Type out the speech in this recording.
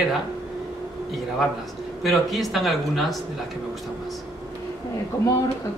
Y grabarlas. Pero aquí están algunas de las que me gustan más. ¿Cómo